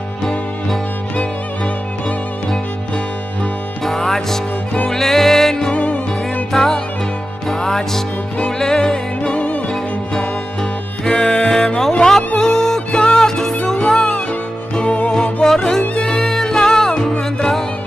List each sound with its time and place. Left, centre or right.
3.8 s music: centre
5.7 s music: left
6.5 s music: centre
9.3 s music: left
11.1 s music: centre
14.8 s music: left
15.4 s music: centre